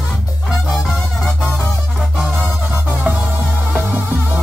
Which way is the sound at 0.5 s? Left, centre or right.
Centre.